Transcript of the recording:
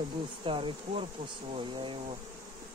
Был старый корпус, я его.